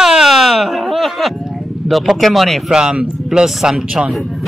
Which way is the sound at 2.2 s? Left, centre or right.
Centre.